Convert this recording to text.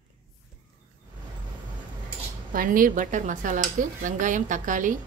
பன்னீர் butter மசாலாவுக்கு வெங்காயம், தக்காளி.